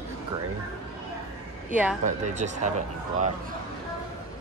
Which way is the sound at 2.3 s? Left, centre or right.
Right.